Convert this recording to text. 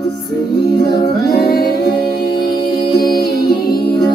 See the pain.